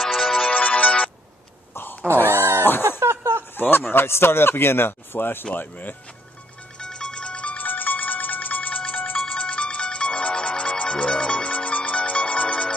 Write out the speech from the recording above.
Oh. Bummer. All right, start it up again now. Flashlight, man.